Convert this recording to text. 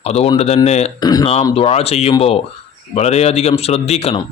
അതുകൊണ്ട് തന്നെ നാം ദുആ ചെയ്യുമ്പോൾ വളരെയധികം ശ്രദ്ധിക്കണം.